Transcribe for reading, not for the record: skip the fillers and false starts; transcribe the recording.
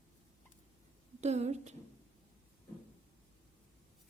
4.